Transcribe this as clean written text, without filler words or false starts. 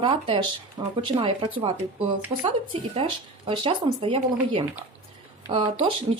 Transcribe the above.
Теж починає працювати в посадочці і теж з часом стає вологоємка. Тож